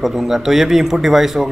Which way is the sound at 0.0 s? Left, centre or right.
Centre.